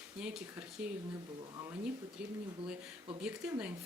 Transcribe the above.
Ніяких архівів не було. А мені потрібні були об'єктивна інформація.